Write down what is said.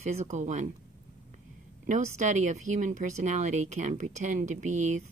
Physical one. No study of human personality can pretend to be